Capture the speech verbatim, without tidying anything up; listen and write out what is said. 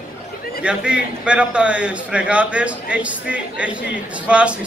Γιατί πέρα από τις φρεγάτες έχει, έχει τις βάσεις.